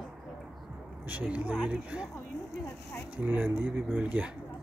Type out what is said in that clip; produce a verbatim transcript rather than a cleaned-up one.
Bu şekilde gelip dinlendiği bir bölge.